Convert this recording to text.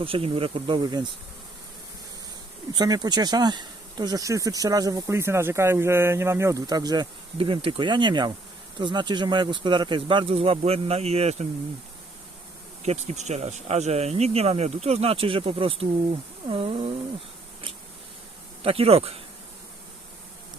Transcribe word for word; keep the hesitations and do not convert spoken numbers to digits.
Poprzedni był rekordowy, więc co mnie pociesza, to że wszyscy pszczelarze w okolicy narzekają, że nie ma miodu, także gdybym tylko ja nie miał, to znaczy, że moja gospodarka jest bardzo zła, błędna i ja jestem kiepski pszczelarz. A że nikt nie ma miodu, to znaczy, że po prostu o, taki rok.